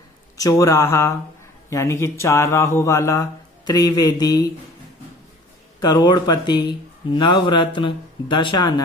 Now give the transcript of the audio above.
चौराहा यानी कि चार राहों वाला, त्रिवेदी, करोड़पति, नवरत्न, दशानन।